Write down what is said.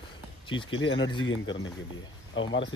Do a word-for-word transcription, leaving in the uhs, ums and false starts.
चीज़ के लिए, energy gain करने के लिए। अब हमारा।